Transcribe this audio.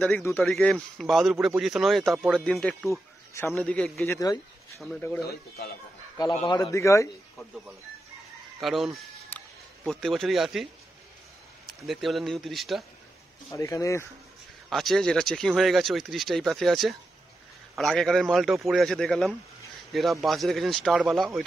তারিখ 2 তারিখে বাহাদুরপুরে পজিশন হয়, তারপরের দিনটা একটু সামনের দিকে এগিয়ে যেতে হয়, সামনেটা করে হয় কালাপাহাড়ের দিকে হয়, কারণ প্রত্যেক বছরই আসি। দেখতে পেলেন নিউ 30টা, আর এখানে আছে যেটা চেকিং হয়ে গেছে ওই 30টা এই পাশে আছে। আর আগেকারের মালটাও পড়ে আছে দেখালাম, যেটা বাস রেখেছেন স্টারওয়ালা ওইটা।